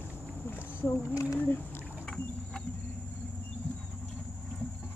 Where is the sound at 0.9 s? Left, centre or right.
Left.